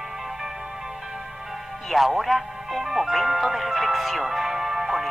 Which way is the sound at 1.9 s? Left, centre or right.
Centre.